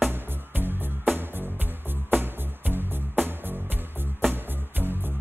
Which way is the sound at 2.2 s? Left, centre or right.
Right.